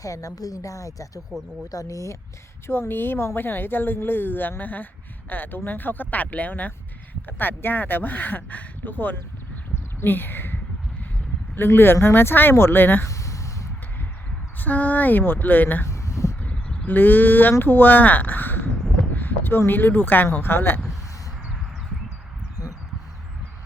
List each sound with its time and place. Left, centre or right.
0.0 s a woman's voice: left
2.6 s speech: left
13.1 s a sound: left
14.6 s speech: left
15.9 s a sound: left
16.8 s speech: left